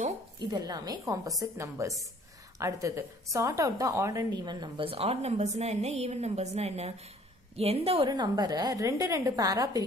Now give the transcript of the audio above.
இது எல்லாமே composite numbers. அடுத்தது sort out the odd and even numbers. Odd நம்பர்ஸ்னா என்ன, ஈவன் நம்பர்ஸ்னா என்ன? எந்த ஒரு நம்பரை ரெண்டு ரெண்டு பேரா.